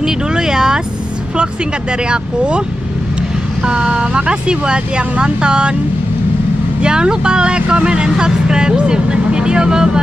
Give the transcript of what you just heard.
Ini dulu ya vlog singkat dari aku. Makasih buat yang nonton. Jangan lupa like, comment, and subscribe. See you next video. Bye bye.